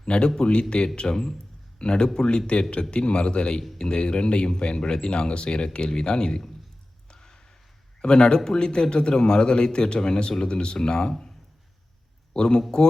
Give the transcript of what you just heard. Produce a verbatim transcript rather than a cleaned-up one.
நடுப்புள்ளி தேற்றம், நடுப்புள்ளி தேற்றத்தின் மறுதலை, இந்த இரண்டையும் பயன்படுத்தி நாங்கள் செய்கிற கேள்வி தான் இது. அப்போ நடுப்புள்ளி தேற்றத்தில் மறுதலை தேற்றம் என்ன சொல்லுதுன்னு சொன்னால், ஒரு முக்கோண.